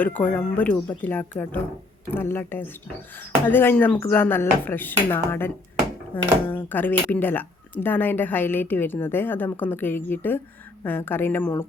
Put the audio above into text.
ഒരു കുഴമ്പ് രൂപത്തിലാക്കുക കേട്ടോ, നല്ല ടേസ്റ്റാണ്. അത് കഴിഞ്ഞ് നമുക്കിതാ നല്ല ഫ്രഷ് നാടൻ കറിവേപ്പിന്റെ ഇല, ഇതാണ് അതിന്റെ ഹൈലൈറ്റ് വരുന്നത്. അത് നമുക്കൊന്ന് കഴുകിയിട്ട് കറീന്റെ മുകളിൽ.